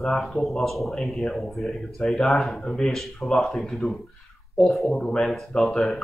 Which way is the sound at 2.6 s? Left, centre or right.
Centre.